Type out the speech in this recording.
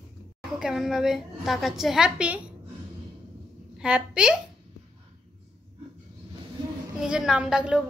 দেখো কেমনভাবে তাকাচ্ছে। হ্যাপি হ্যাপি, নিজের নাম ডাকলেও।